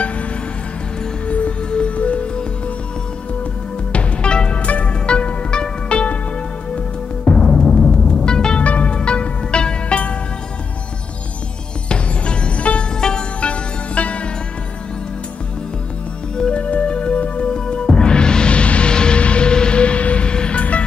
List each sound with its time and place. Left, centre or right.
1.2 s music: left
3.9 s music: centre
7.3 s music: centre
11.9 s music: centre
16.3 s music: centre
16.6 s music: left